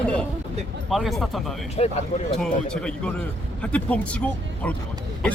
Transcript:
빠르게 스타트한 다음에 제가 이거를 할 때 펑 치고 바로 들어가죠.